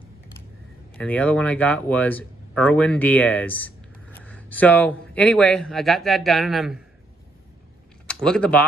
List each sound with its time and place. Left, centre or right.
0.9 s speech: centre
8.1 s speech: centre